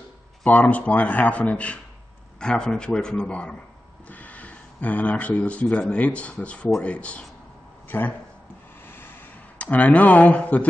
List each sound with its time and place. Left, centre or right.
0.5 s speech: left
7.9 s speech: left
9.6 s speech: left